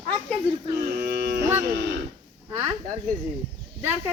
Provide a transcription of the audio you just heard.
1 কেজির। হ্যাঁ, 1.5 কেজি। 1.5।